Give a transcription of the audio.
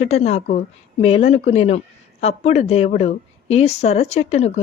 నాకు మేలనుకునెను. అప్పుడు దేవుడు ఈ సొర చెట్టును.